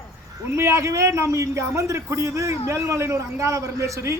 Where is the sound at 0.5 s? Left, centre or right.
Right.